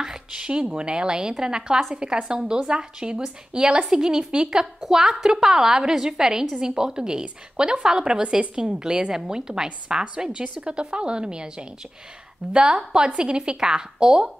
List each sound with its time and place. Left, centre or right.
0.0 s a sound: centre
0.7 s a woman's voice: right
4.8 s a woman's voice: centre